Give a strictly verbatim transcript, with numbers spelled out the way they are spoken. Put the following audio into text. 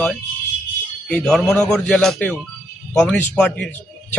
নয়, এই ধর্মনগর জেলাতেও কমিউনিস্ট পার্টির।